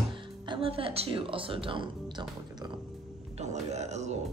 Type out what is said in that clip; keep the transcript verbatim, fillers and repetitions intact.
I love that too. Also, don't, don't look at that. Don't look at that as a little.